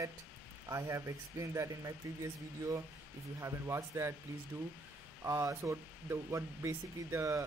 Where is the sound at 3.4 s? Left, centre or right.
Right.